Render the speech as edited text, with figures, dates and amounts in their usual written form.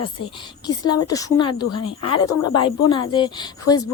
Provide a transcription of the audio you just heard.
আছে গেছিলাম একটু সোনার দোকানে। আরে তোমরা ভাববো না যে ফেসবুক।